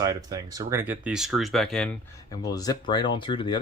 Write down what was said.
Side of things. So we're going to get these screws back in and we'll zip right on through to the other.